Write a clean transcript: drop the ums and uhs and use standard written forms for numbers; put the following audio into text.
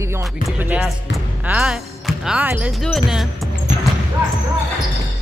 You want We getting nasty. All right, let's do it now.